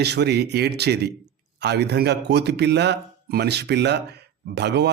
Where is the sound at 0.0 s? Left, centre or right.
Right.